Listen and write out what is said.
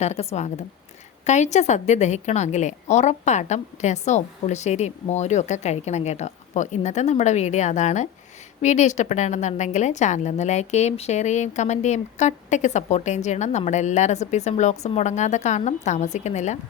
കൂട്ടുകാർക്ക് സ്വാഗതം. കഴിച്ച സദ്യ ദഹിക്കണമെങ്കിലേ ഉറപ്പായിട്ടും രസവും പുളിശ്ശേരിയും മോരും ഒക്കെ കഴിക്കണം കേട്ടോ. അപ്പോൾ ഇന്നത്തെ നമ്മുടെ വീഡിയോ അതാണ്. വീഡിയോ ഇഷ്ടപ്പെടുകയാണെന്നുണ്ടെങ്കിൽ ചാനലൊന്ന് ലൈക്ക് ചെയ്യും, ഷെയർ ചെയ്യും, കമൻറ്റ് ചെയ്യും, കട്ടയ്ക്ക് സപ്പോർട്ട് ചെയ്യുകയും ചെയ്യണം. നമ്മുടെ എല്ലാ റെസിപ്പീസും ബ്ലോഗ്സും മുടങ്ങാതെ കാണണം. താമസിക്കുന്നില്ല.